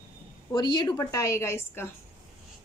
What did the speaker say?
और ये दुपट्टा आएगा इसका।